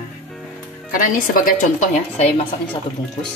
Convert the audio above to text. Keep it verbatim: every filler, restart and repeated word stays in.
Karena ini sebagai contoh ya, saya masaknya satu bungkus.